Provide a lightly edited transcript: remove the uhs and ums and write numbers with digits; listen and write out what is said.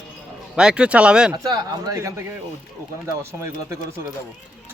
ভাই একটু চালাবেন? আচ্ছা, আমরা এখান থেকে ওখানে যাওয়ার সময় এগুলাতে করে চলে যাব।